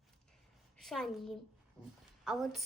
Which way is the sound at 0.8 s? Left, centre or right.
Centre.